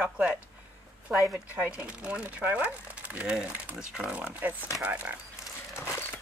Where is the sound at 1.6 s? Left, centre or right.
Centre.